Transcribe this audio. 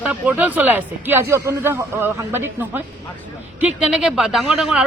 এটা পৰ্টেল চলাই আছে। কি আজি অতনু দাস সাংবাদিক নহয়? ঠিক তেনেকে ডাঙৰ ডাঙৰ।